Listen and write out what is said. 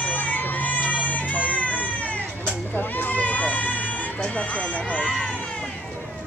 I know you got this. Let's go. This guy's not throwing that hard.